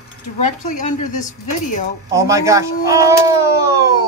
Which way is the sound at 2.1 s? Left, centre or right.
Centre.